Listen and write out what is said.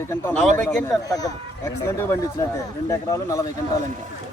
40 quintal తగ్గదు. Excellent గా పండించినట్టే. 2 ఎకరాలు 40 క్వింటాలు అంటే.